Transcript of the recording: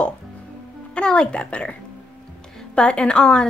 And I like that better. But in all